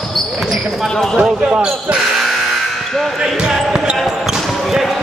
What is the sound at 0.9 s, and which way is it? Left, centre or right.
Basketball bounce, centre.